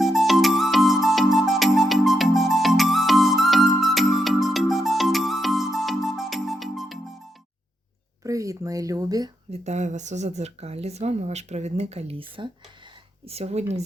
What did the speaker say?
Привіт, мої любі! Вітаю вас у Задзеркаллі. З вами ваш провідник Аліса. І сьогодні